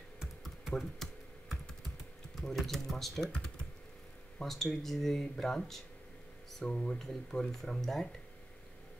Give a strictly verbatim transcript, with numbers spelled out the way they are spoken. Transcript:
Pull origin master. Master is the branch, so it will pull from that.